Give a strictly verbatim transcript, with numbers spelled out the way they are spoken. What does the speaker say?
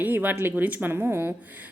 వాటి గురించి మనము.